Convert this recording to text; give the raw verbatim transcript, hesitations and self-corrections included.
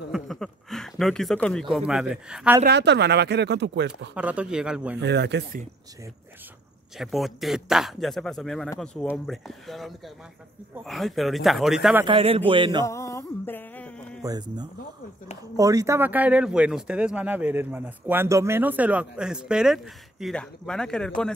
No quiso con mi comadre. Al rato, hermana, va a querer con tu cuerpo. Al rato llega el bueno. ¿Verdad que sí? Che, perro. Che, putita. Ya se pasó mi hermana con su hombre. Ay, pero ahorita, ahorita va a caer el bueno. Hombre. Pues no. Ahorita va a caer el bueno. Ustedes van a ver, hermanas. Cuando menos se lo esperen, mira, van a querer con